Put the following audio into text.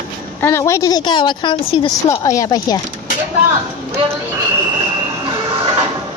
Anna, where did it go? I can't see the slot. Oh yeah, by here. Get on, we are leaving.